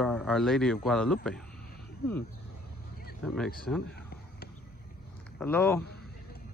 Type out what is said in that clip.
Our Lady of Guadalupe. That makes sense. Hello.